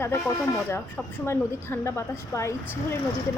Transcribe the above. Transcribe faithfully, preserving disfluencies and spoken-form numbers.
তাদের কত মজা, সবসময় নদীর ঠান্ডা বাতাস পায়, ইচ্ছে হলে নদীতে।